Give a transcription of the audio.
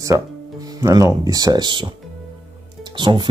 Ma non di sesso. Sono